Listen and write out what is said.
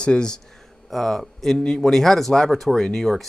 When he had his laboratory in New York